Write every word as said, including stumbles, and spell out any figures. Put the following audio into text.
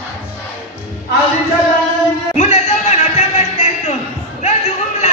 Handichadana. Munhu atofanira kutamba chidaiso nonzi.